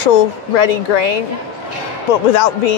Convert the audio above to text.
Ready grain, but without being